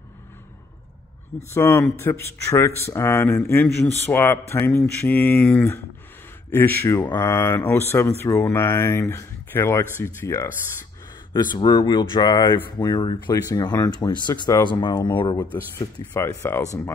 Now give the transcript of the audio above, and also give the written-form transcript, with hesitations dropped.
Some tips, tricks on an engine swap timing chain issue on 07 through 09 Cadillac CTS. This rear wheel drive, we were replacing a 126,000 mile motor with this 55,000 mile.